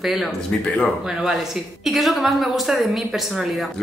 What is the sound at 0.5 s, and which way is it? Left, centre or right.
Speech, centre.